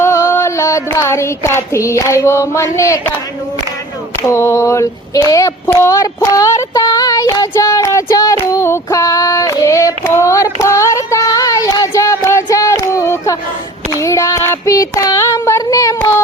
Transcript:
દ્વારિકાથી આવ્યો મને કાનુડાનો ફોલ. એ four four તાય જળ ઝરૂખા, એ ફોર ફોર તાય જબ ઝરૂખા, પીળા પીતાંબર ને.